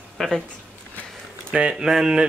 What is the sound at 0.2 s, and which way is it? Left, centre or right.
Speech, centre.